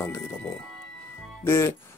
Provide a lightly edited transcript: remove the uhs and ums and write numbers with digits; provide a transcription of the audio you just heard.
なんだけども。で、